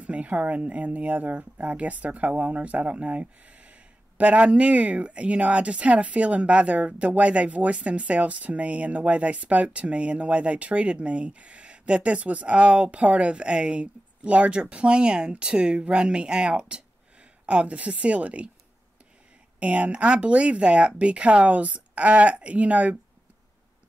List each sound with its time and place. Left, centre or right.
0.0 s speech: right
19.6 s speech: right